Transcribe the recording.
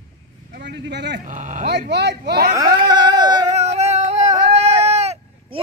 White, white, white.